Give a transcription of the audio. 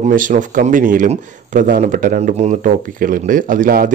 Formation of കമ്പനിയിലും പ്രധാനപ്പെട്ട 2-3 ടോപ്പിക്കുകളുണ്ട്. അതിലാദ്യം.